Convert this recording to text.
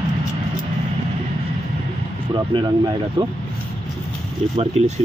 पूरा अपने रंग में आएगा तो एक बार के लिए।